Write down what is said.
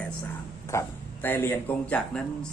83 ครับ แต่เหรียญกงจักรนั้น